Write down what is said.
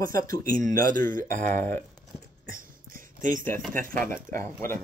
What's up to another taste test product, whatever.